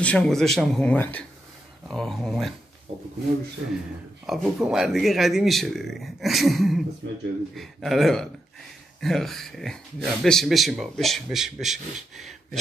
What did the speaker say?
اسمشم گذاشتم هومن. آقا هومن. آپوکومار بیشتر میومدش. آپوکومار دیگه قدیمی شده دیگه. اسم جدید. آره والا. بشین بشین بابا، بشین بشین بشین بشین.